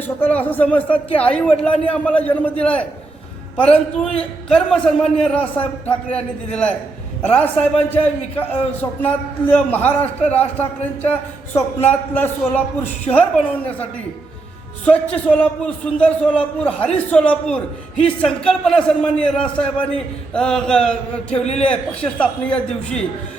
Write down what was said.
स्वतःला असं समजतात की आई वडिलांनी आम्हाला जन्म दिला आहे, परंतु कर्म सन्माननीय राजसाहेब ठाकरे यांनी दिलेला आहे. राजसाहेबांच्या स्वप्नातलं महाराष्ट्र, राज ठाकरेंच्या स्वप्नातलं सोलापूर शहर बनवण्यासाठी स्वच्छ सोलापूर, सुंदर सोलापूर, हरित सोलापूर ही संकल्पना सन्माननीय राजसाहेबांनी ठेवलेली आहे पक्षस्थापनेच्या दिवशी.